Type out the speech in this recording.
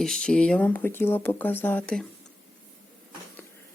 І ще я вам хотіла показати.